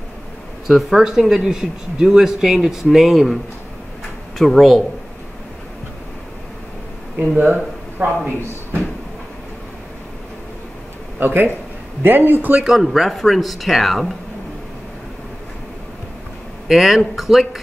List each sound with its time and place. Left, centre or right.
0.7 s speech: centre
4.4 s speech: centre
7.2 s speech: right
11.1 s speech: right
12.6 s speech: centre
16.6 s speech: centre